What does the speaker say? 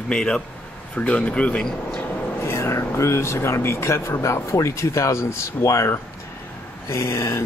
Made up for doing the grooving, and our grooves are going to be cut for about 42 thousandths wire, and